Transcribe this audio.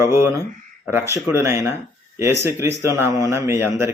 ప్రభువును రక్షకుడునైన యేసుక్రీస్తు నామమున మీ అందరికీ.